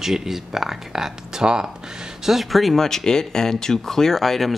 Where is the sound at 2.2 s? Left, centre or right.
Centre.